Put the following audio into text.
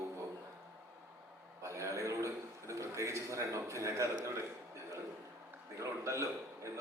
പോകുമ്പോൾ മലയാളികളോട് പിന്നെ പ്രത്യേകിച്ച് പറയണോ, നിങ്ങൾക്ക് അറിഞ്ഞൂടെ, നിങ്ങളുണ്ടല്ലോ എന്ന്.